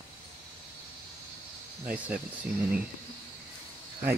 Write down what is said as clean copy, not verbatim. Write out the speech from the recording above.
Nice, I haven't seen any. Hi.